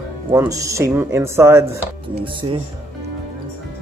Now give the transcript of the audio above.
One shim inside. Easy.